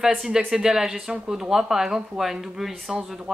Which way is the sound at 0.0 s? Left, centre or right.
Centre.